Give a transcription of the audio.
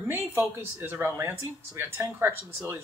Main focus is around Lansing, so we got 10 correctional facilities.